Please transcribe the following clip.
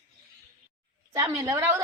ચા મેલવરાવું.